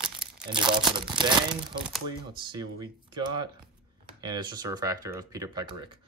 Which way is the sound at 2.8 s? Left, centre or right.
Centre.